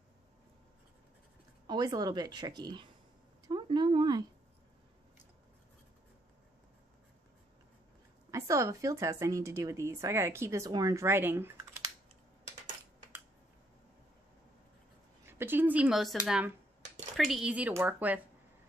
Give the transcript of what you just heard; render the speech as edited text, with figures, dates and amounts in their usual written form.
Always a little bit tricky. Don't know why. I still have a field test I need to do with these, so I got to keep this orange writing. But you can see most of them. Pretty easy to work with.